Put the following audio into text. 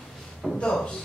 Dos.